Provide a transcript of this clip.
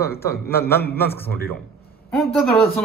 なんですか、その理論。うん、だから、そ